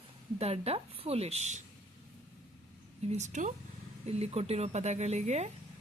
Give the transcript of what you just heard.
ದಡ್ಡ, ಫೂಲಿಶ್. ಇವಿಷ್ಟು ಇಲ್ಲಿ ಕೊಟ್ಟಿರೋ ಪದಗಳಿಗೆ.